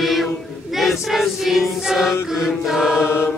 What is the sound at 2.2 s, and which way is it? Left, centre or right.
Chant, centre.